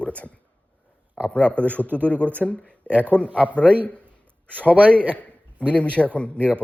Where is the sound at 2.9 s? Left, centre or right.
Right.